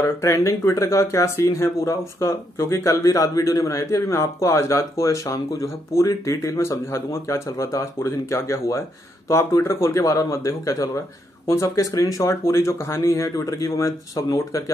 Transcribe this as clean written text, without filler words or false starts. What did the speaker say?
और trending Twitter का क्या सीन है पूरा उसका, क्योंकि कल भी रात वीडियो नहीं बनाई थी, अभी मैं आपको आज रात को या शाम को जो है पूरी डिटेल में समझा दूंगा क्या चल रहा था आज पूरे दिन, क्या क्या हुआ है। तो आप ट्विटर खोल के बार बार मत देखो क्या चल रहा है, उन सबके स्क्रीनशॉट, पूरी जो कहानी है ट्विटर की वो मैं सब नोट करके।